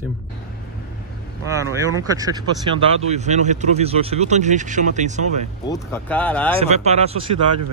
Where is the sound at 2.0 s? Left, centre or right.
Centre.